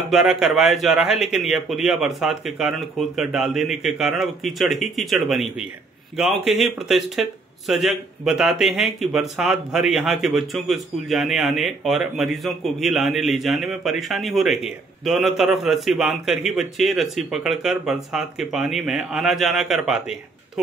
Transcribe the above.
द्वारा करवाया जा रहा है, लेकिन यह पुलिया बरसात के कारण खोद कर डाल देने के कारण अब कीचड़ ही कीचड़ बनी हुई है। गांव के ही प्रतिष्ठित सजग बताते हैं कि बरसात भर यहां के बच्चों को स्कूल जाने आने और मरीजों को भी लाने ले जाने में परेशानी हो रही है। दोनों तरफ रस्सी बांधकर ही बच्चे रस्सी पकड़कर बरसात के पानी में आना जाना कर पाते हैं।